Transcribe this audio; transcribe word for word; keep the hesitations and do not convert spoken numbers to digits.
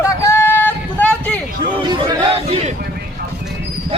ताकद कुणाची?